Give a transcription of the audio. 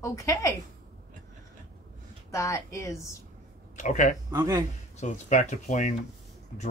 Okay. That is... Okay. Okay. So it's back to plain.